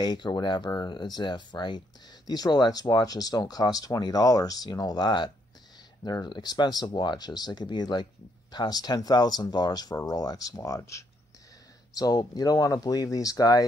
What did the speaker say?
Fake or whatever, as if, right? These Rolex watches don't cost $20, you know that. They're expensive watches. They could be like past $10,000 for a Rolex watch. So you don't want to believe these guys.